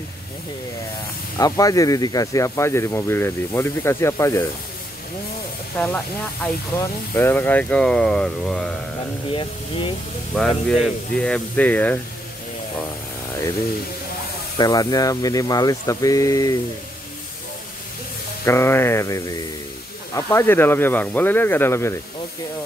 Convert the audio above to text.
Iya. Apa aja nih dikasih, apa aja di mobilnya di? Modifikasi apa aja? Ini velgnya Icon. Velg Icon. Wah. Ban BFG. Ban BFG MT ya. Iya. Wah, ini setelannya minimalis tapi keren ini. Apa aja dalamnya, Bang? Boleh lihat nggak dalamnya nih? Oke.